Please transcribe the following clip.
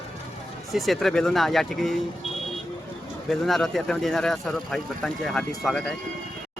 श्री क्षेत्र बेलोना या ठिकाणी बेलोना रथयात्रेमध्ये येणाऱ्या सर्व भाविक भक्तांचे हार्दिक स्वागत आहे.